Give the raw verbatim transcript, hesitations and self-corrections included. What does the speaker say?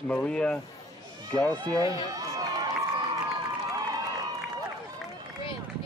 Maria Gelsier.